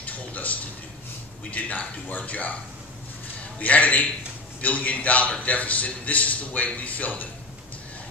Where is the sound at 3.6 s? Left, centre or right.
Left.